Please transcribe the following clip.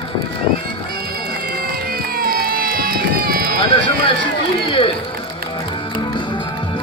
Давай нажимай, 4 есть.